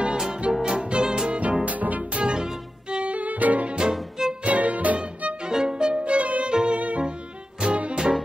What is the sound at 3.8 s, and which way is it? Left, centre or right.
Music, right.